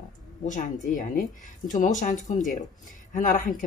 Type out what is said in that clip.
واش عندي، يعني نتوما واش عندكم ديروا. هنا راح نكمل.